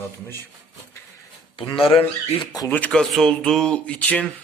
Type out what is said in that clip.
Atmış. Bunların ilk kuluçkası olduğu için.